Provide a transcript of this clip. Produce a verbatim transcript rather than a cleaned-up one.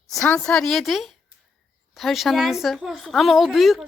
Sansar yedi tavşanımızı. Yani porsuk, Ama o büyük.